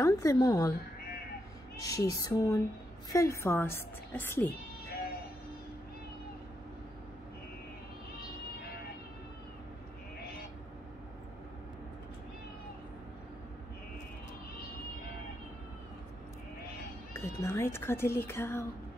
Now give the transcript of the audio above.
Them all, she soon fell fast asleep. Good night, Cuddly Cow.